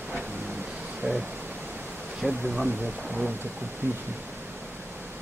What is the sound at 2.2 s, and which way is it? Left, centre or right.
Speech, centre.